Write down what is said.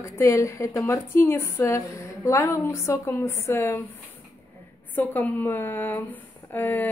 Коктейль. Это мартини с лаймовым соком, с соком.